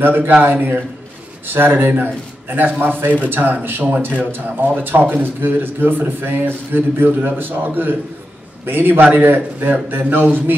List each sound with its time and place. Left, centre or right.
0.0 s a man's voice: right